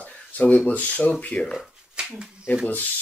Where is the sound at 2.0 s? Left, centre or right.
Centre.